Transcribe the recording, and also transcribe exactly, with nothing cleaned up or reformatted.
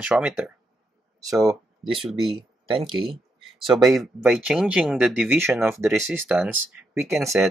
Potentiometer. So this will be ten K. So by, by changing the division of the resistance, we can set